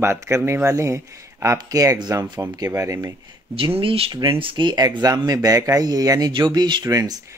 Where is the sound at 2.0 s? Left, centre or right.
Right.